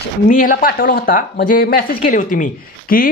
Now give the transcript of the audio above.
मी ह्याला पाठवला होता, म्हणजे मेसेज केले होते मी की.